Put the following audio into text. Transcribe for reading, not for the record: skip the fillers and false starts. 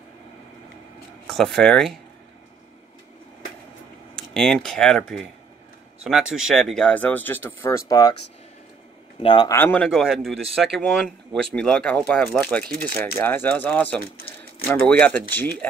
Clefairy. And Caterpie. So not too shabby, guys. That was just the first box. Now, I'm going to go ahead and do the second one. Wish me luck. I hope I have luck like he just had, guys. That was awesome. Remember, we got the GX.